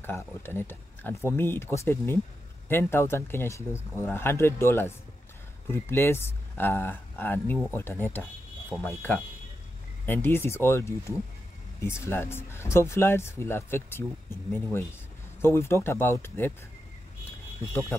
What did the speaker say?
Car alternator. And for me, it costed me 10,000 Kenya shillings or $100 to replace a new alternator for my car. And this is all due to these floods. So floods will affect you in many ways. So we've talked about death, we've talked